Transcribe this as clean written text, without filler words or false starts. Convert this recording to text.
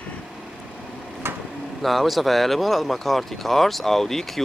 Now is available at McCarthy Cars Audi.